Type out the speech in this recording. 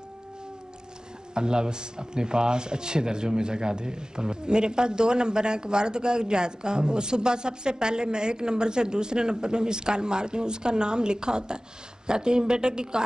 अल्लाह बस अपने पास अच्छे दर्जों में जगह दे। मेरे पास दो नंबर है, एक वारद का, एक जायद का। वो सुबह सबसे पहले मैं एक नंबर से दूसरे नंबर में मिस कॉल मारती हूँ, उसका नाम लिखा होता है। कहती हूँ बेटे की।